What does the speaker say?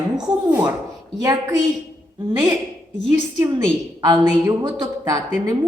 Мухомор, який не їстівний, але його топтати не можна.